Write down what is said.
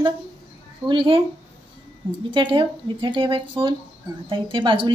फूल घे, इथे ठेव, इथे ठेव एक फूल. आता इथे बाजूला.